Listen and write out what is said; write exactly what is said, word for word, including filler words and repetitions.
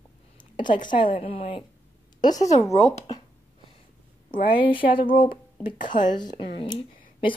It's like silent. I'm like, this is a rope. Right? She has a rope because um, Miss